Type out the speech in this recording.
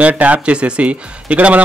tap చేసేసి ఇక్కడ మనం